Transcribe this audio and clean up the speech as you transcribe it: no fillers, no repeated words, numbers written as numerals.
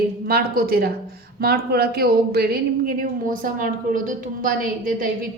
ಮಾಡ್ಕೋತೀರಾ? ಮಾಡ್ಕೊಳ್ಳೋಕ್ಕೆ ಹೋಗಬೇಡಿ. ನಿಮಗೆ ನೀವು ಮೋಸ ಮಾಡ್ಕೊಳ್ಳೋದು ತುಂಬಾ ಇದೆ. ದಯವಿಟ್ಟು.